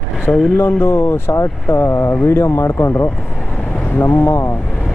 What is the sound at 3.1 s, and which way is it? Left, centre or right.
Speech, centre.